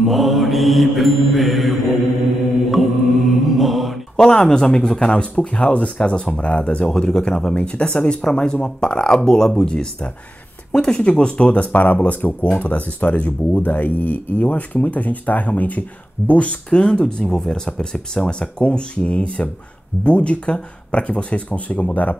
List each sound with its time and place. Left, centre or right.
0.0 s mantra: centre
4.2 s speech: centre; by 22.1 s left